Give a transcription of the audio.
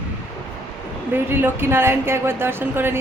Beauty লক্ষ্মীনারায়ণকে একবার দর্শন করে।